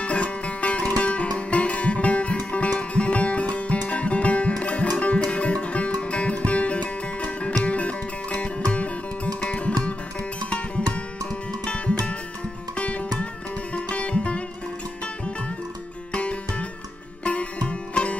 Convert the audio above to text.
(no speech)